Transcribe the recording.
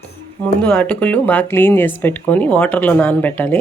ముందు అటుకులు బాగా క్లీన్ చేసి పెట్టుకొని వాటర్లో నానబెట్టాలి.